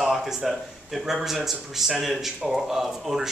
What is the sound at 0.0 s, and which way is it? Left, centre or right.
Speech, centre.